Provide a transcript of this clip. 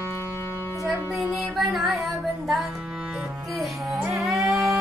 रब ने बनाया बंदा एक है।